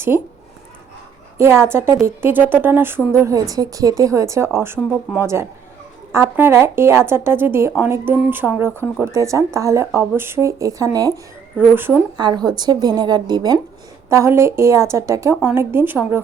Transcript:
এই আচারটা দেখতে যতটা না সুন্দর হয়েছে, খেতে হয়েছে অসম্ভব মজার। আপনারা এই আচারটা যদি অনেক দিন সংরক্ষণ করতে চান তাহলে অবশ্যই এখানে রসুন আর হচ্ছে ভিনেগার দিবেন, তাহলে এই আচারটাকে অনেক দিন সংরক্ষণ।